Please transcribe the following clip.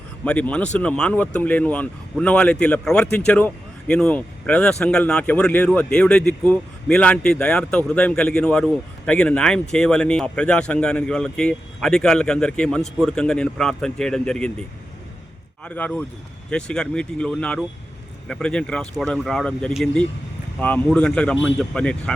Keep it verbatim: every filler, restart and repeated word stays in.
మరి మనసున్న మానవత్వం లేని వా- ఉన్న వాళ్ళైతే ఇలా ప్రవర్తించరు. నేను ప్రజా సంఘాలు నాకెవరు లేరు, ఆ దేవుడే దిక్కు. మీలాంటి దయార్థ హృదయం కలిగిన వారు తగిన న్యాయం చేయవాలని ఆ ప్రజా సంఘానికి వాళ్ళకి, అధికారులకి అందరికీ మనస్ఫూర్తికంగా నేను ప్రార్థన చేయడం జరిగింది. ఆర్ గారు, జేసీ గారు మీటింగ్లో ఉన్నారు. రిప్రజెంట్ రాసుకోవడం రావడం జరిగింది. ఆ మూడు గంటలకు రమ్మని చెప్పని.